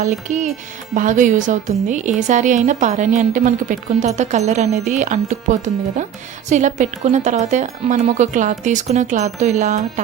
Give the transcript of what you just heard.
వాళ్ళకి బాగా యూజ్ అవుతుంది. ఏ శారీ అయినా పారణి అంటే మనకి పెట్టుకున్న తర్వాత కలర్ అనేది అంటుకుపోతుంది కదా. సో ఇలా పెట్టుకున్న తర్వాత మనం ఒక క్లాత్ తీసుకున్న క్లాత్తో ఇలా.